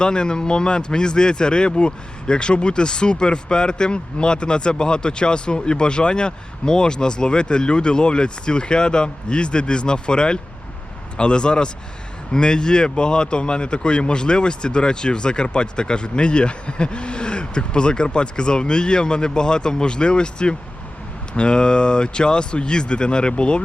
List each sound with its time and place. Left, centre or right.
0.0 s speech: left